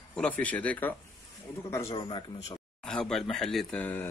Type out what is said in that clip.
و la fiche هذاك، ودوك نرجعوا معكم ان شاء الله. ها بعد ما حليت.